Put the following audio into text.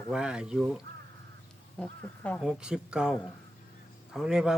ว่าอายุ 69 69 เขาเลยว่า